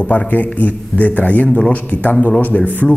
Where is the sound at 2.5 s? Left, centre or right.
Centre.